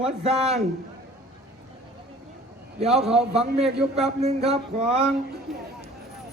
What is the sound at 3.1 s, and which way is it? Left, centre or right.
Speech, centre.